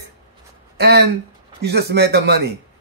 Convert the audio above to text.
And you just made the money.